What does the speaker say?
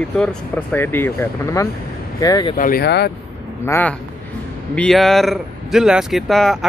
Fitur super steady. Oke teman-teman, oke kita lihat. Nah, biar jelas kita